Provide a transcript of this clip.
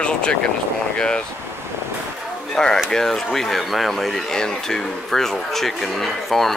Frizzle Chicken this morning, guys. Alright, guys, we have now made it into Frizzle Chicken Farm.